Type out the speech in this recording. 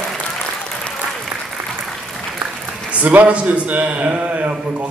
素晴らしいですね。やっぱり。